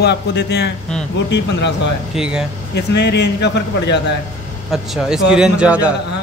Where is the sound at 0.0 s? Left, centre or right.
Left.